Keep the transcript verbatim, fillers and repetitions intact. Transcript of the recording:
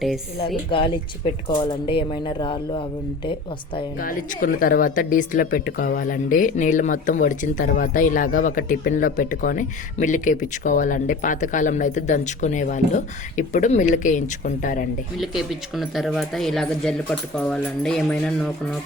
ఇలాగ గాలి ఇచ్చి పెట్టుకోవాలండి. ఏమైనా రాళ్ళు అవి ఉంటే వస్తాయండి. గాలిచ్చుకున్న తర్వాత డీస్లో పెట్టుకోవాలండి. నీళ్ళు మొత్తం వడిచిన తర్వాత ఇలాగ ఒక టిఫిన్లో పెట్టుకొని మిల్లుకి వేయించుకోవాలండి. పాతకాలంలో అయితే దంచుకునే వాళ్ళు, ఇప్పుడు మిల్లుకి వేయించుకుంటారండి. మిల్లుకి వేయించుకున్న తర్వాత ఇలాగ జల్లు పట్టుకోవాలండి. ఏమైనా నూక నూక.